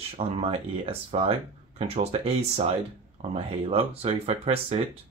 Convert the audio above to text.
On my ES5 controls the A side on my Halo. So if I press it,